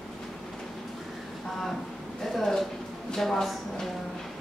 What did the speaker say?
Это для вас.